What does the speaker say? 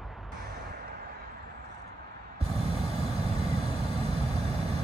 (no speech)